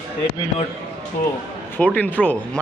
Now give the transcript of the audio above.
Redmi Note Pro. 14 Pro.